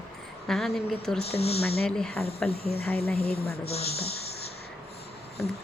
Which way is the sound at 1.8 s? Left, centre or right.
Centre.